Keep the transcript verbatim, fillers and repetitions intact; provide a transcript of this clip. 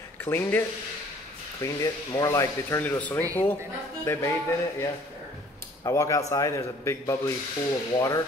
Cleaned it. Cleaned it. More like they turned it into a swimming pool. They bathed in it, yeah. I walk outside and there's a big bubbly pool of water.